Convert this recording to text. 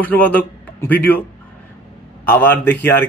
প্রশ্নবোধক ভিডিও। আবার দেখি আর।